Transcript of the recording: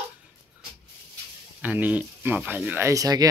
अनि म फाइनल आइसकेँ।